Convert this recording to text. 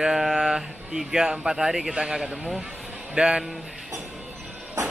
Udah 3-4 hari kita nggak ketemu dan.